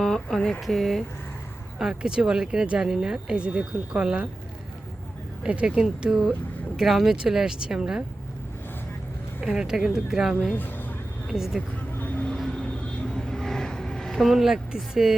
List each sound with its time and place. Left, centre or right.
0.0 s speech: centre
1.8 s speech: centre
5.4 s speech: centre
9.4 s speech: centre
10.5 s a sound: left
11.3 s speech: centre
11.9 s vehicle: left
12.3 s vehicle: centre